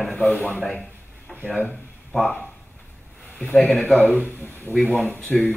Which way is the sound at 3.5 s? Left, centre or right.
Left.